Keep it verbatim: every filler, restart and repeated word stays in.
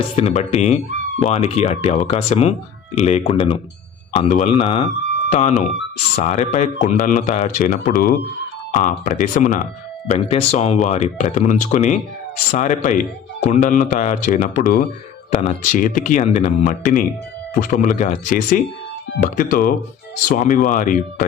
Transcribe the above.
పరిస్థితిని బట్టి వానికి అట్టి అవకాశము లేకుండెను. అందువలన తాను సారెపై కుండలను తయారు చేయనప్పుడు ఆ ప్రదేశమున వెంకటేశ్వర స్వామి వారి ప్రతిమనుంచుకుని సారెపై కుండలను తయారు చేయనప్పుడు తన చేతికి అందిన మట్టిని పుష్పములుగా చేసి భక్తితో స్వామివారి.